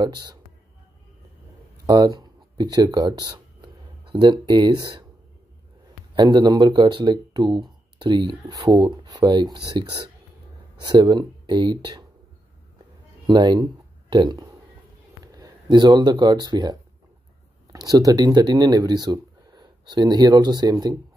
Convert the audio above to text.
Cards are picture cards, then ace, and the number cards like 2, 3, 4, 5, 6, 7, 8, 9, 10. These are all the cards we have. So 13, 13 in every suit. So in here also same thing.